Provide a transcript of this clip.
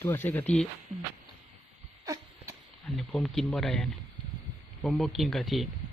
ถั่วใส่กะทิ อันนี้ผมกินบ่ได้อันนี้ ผมบ่กินกะทิ